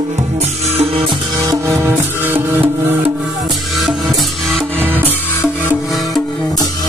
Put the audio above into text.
(no speech)